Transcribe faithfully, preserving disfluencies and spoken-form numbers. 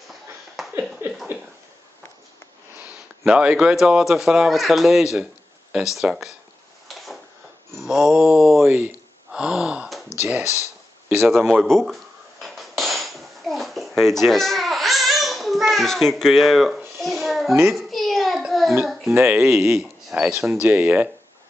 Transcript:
Nou, ik weet wel wat we vanavond gaan lezen. En straks. Mooi. Oh, Jess. Is dat een mooi boek? Hey Jess. Misschien kun jij niet... Nee, hij is van Jay, hè?